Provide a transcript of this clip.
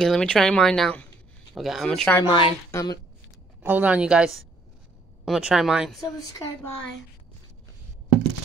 Okay, let me try mine now. Okay, I'm gonna try mine. Hold on, you guys. I'm gonna try mine. Subscribe, bye.